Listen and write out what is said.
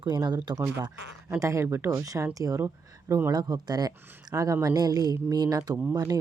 ಏನಾದರೂ ತೊಗೊಂಡು ಬಾ ಅಂತ ಹೇಳಿಬಿಟ್ಟು ಶಾಂತಿಯವರು ರೂಮ್ ಒಳಗೆ ಹೋಗ್ತಾರೆ. ಆಗ ಮನೆಯಲ್ಲಿ ಮೀನಾ ತುಂಬಾ.